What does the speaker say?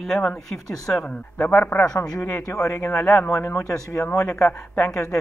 11:57. Dabar prašom žiūrėti originale nuo minutės 11:50.